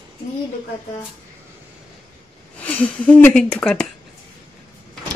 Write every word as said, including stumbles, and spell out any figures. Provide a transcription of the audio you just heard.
नहीं दुखाता। नहीं दुखाता।